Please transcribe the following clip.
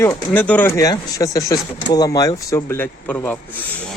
Недороге. Зараз я щось поламаю, все, блядь, порвав.